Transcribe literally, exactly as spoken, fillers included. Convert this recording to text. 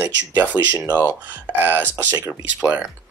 That you definitely should know as a Sacred Beast player.